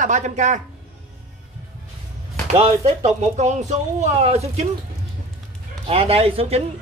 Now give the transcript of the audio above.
Là 300k. Rồi tiếp tục một con số 9. À đây số 9.